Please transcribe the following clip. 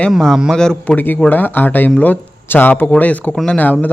మా అమ్మగారు ఇప్పటికీ కూడా ఆ టైంలో చాప కూడా వేసుకోకుండా నేల మీద.